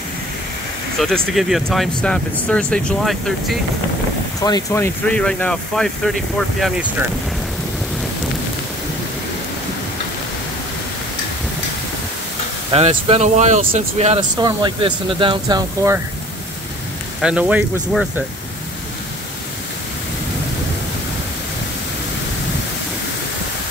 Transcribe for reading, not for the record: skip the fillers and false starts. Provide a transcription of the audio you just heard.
So just to give you a timestamp, it's Thursday, July 13th, 2023, right now 5:34 p.m. Eastern. And it's been a while since we had a storm like this in the downtown core, and the wait was worth it.